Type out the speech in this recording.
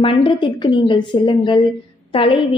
மன்றத்திற்கு நீங்கள் செல்லுங்கள். தலைவி.